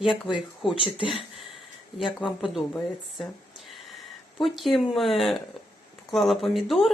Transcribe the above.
Як ви хочете, як вам подобається. Потім поклала помідори.